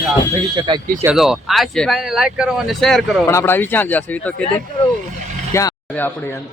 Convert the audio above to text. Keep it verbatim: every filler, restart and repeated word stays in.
ભવિષ્ય કાંઈક કીશે જો. આશીષભાઈને લાઈક કરો અને શેર કરો. પણ આપણે આવી ક્યાં જશે એ તો કીધે ક્યાં. હવે આપણે.